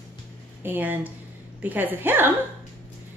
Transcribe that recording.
And because of him,